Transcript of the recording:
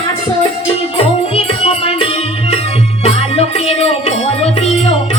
ষষ্ঠী গৌরী ভবানী, বালকেরও বর দিও।